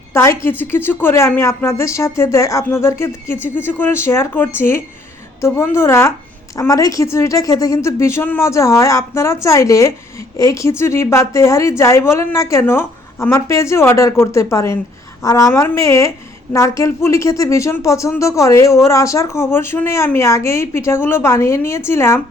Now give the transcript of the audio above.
তাই কিছু কিছু করে আমি আপনাদের সাথে আপনাদেরকে কিছু কিছু করে শেয়ার করছি। তো বন্ধুরা, আমার এই খিচুড়িটা খেতে কিন্তু ভীষণ মজা হয়। আপনারা চাইলে এই খিচুড়ি বা তেহারি যাই বলেন না কেন আমার পেজে অর্ডার করতে পারেন। আর আমার মেয়ে নারকেল পুলি খেতে ভীষণ পছন্দ করে। ওর আসার খবর শুনে আমি আগেই পিঠাগুলো বানিয়ে নিয়েছিলাম।